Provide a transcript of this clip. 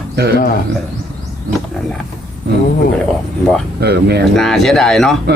เออ นั่นล่ะ มันก็เลยออกบ่ เออ แม่น น่าเสียดายเนาะ